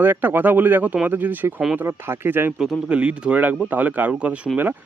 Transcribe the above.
একটা কথা বলি, দেখো তোমাদের যদি সেই ক্ষমতাটা থাকে যে আমি প্রথম থেকে লিড ধরে রাখবো, তাহলে কারোর কথা শুনবে না।